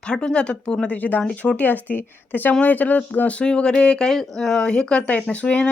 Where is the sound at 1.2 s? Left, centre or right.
Centre.